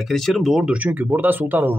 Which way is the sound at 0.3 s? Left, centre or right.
Centre.